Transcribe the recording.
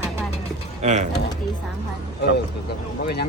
5,000 เออ นักดนตรี 3,000 เออ ก็บ่เป็นหยัง